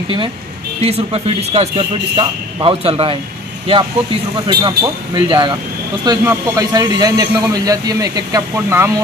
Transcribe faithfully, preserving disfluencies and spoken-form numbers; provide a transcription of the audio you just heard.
में तीस रुपये फीट इसका स्क्वायर फीट इसका भाव चल रहा है। ये आपको तीस रुपये फीट में आपको मिल जाएगा। दोस्तों इसमें आपको कई सारी डिज़ाइन देखने को मिल जाती है। मैं एक एक के आपको नाम।